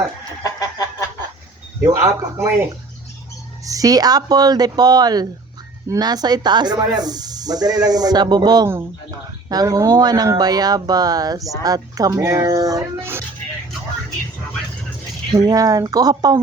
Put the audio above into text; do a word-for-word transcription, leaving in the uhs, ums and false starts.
Yung apak mo eh. Si Apple de Paul. Nasa itaas Pero madam, madali lang naman sa bubong. Nangunguha ng bayabas at kamo. Meow. Ayan, kuha pa.